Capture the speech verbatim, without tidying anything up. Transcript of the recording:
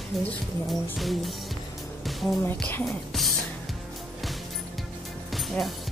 In this video, I want to show you all my cats. Yeah.